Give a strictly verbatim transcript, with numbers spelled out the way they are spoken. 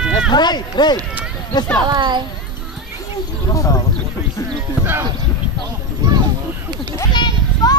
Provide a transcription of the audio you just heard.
Hrej, hrej, nestrach. Ale.